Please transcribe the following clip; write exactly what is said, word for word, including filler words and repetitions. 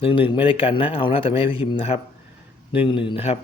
หนึ่งหนึ่งไม่ได้กันนะเอานะแต่ไม่พิมพ์นะครับ หนึ่งหนึ่งนะครับ